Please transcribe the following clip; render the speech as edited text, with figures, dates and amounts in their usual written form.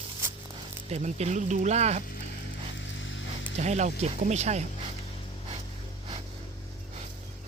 แต่มันเป็นฤดูล่าครับ จะให้เราเก็บก็ไม่ใช่ครับ